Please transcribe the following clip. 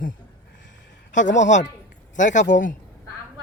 เฮาก็มาฮอดไสครับผม